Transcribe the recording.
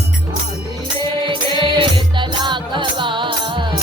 घेतला खवा.